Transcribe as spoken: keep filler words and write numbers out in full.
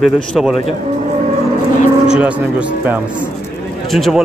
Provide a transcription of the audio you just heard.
Bu yerda uchta bor ekan. Uchalasini ham ko'rsatib qo'yamiz. Uchinchi bola.